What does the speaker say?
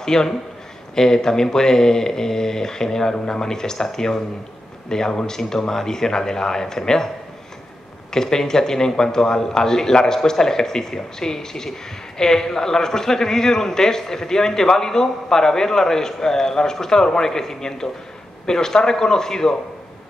También puede generar una manifestación de algún síntoma adicional de la enfermedad. ¿Qué experiencia tiene en cuanto a la respuesta al ejercicio? Sí. La respuesta al ejercicio es un test efectivamente válido para ver la respuesta a la hormona de crecimiento, pero está reconocido.